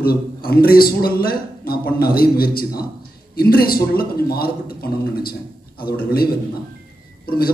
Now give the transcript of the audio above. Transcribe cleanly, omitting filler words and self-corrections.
ஒரு அன்றைய சூழலில் நான் பண்ண அதே முயற்சி தான் இன்றைய சூழலில் கொஞ்சம் மாறுபட்டு பண்ணணும்னு நினச்சேன். அதோட விளைவு என்னன்னா ஒரு மிக